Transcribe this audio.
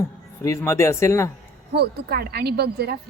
फ्रीजमध्ये असेल ना? हो, तू काढ आणि बघ जरा.